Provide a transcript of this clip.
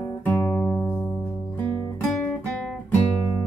(no speech)